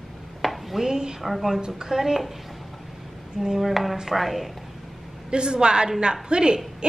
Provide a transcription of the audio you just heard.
We are going to cut it and then we're gonna fry it. This is why I do not put it